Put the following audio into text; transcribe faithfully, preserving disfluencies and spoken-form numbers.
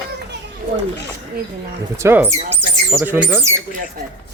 দেখেছো কত সুন্দর।